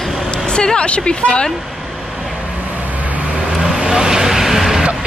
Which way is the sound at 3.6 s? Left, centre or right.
Right.